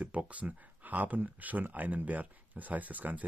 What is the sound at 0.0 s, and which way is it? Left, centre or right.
Speech, right.